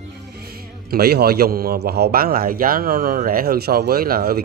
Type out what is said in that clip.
Mỹ họ dùng và họ bán lại giá nó rẻ hơn so với là ở Việt.